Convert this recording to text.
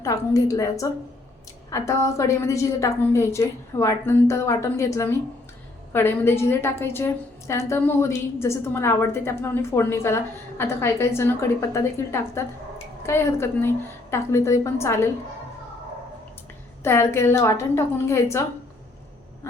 टाकून घेतलं याचं. आता कढईमध्ये जिरे टाकून घ्यायचे. वाटण तर वाटण घेतलं मी. कढईमध्ये जिरे टाकायचे, त्यानंतर मोहरी जसे तुम्हाला आवडते त्याप्रमाणे फोडणी करा. आता काही काही जण कढीपत्ता देखील टाकतात, काही हरकत नाही, टाकली तरी पण चालेल. तयार केलेलं वाटण टाकून घ्यायचं.